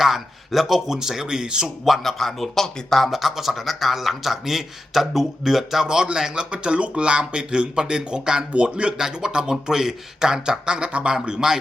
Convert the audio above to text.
การ แล้วก็คุณเสรีสุวรรณภานนท์ต้องติดตามนะครับว่าสถานการณ์หลังจากนี้จะดุเดือดจะร้อนแรงแล้วก็จะลุกลามไปถึงประเด็นของการโหวตเลือกนายกรัฐมนตรี การจัดตั้งรัฐบาลหรือไม่